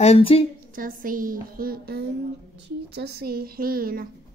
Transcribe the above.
أنت تصيحين.